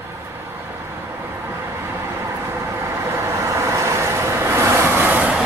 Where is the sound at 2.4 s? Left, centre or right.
Right.